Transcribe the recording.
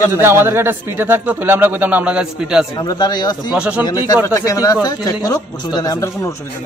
যদি আমাদের গাড়িটা স্পিডে থাকতো তাহলে আমরা কইতাম না আমরা গাড়ি স্পিডে আছি। আমরা দাঁড়িয়ে আছি। প্রশাসন কি করতেছে, কি চেক করুক, অসুবিধা নাই, আমাদের কোনো অসুবিধা নেই।